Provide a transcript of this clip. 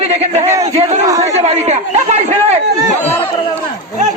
দেখেন দেখেন, যে তুমি উঠেছে বাড়িটা। এ পাইছে রে।